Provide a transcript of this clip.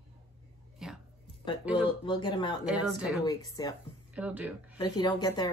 Yeah. But we'll get them out in the next couple weeks. Yep. It'll do. But if you don't get there,